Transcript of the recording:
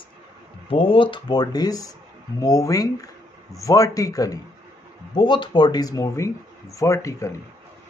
Both bodies moving vertically. Both bodies moving vertically.